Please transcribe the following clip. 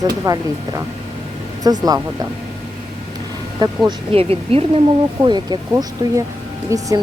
За 2 літра. Це Злагода. Також є відбірне молоко, яке коштує 8.